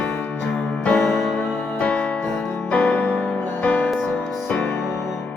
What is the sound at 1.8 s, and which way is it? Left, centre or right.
Music, left.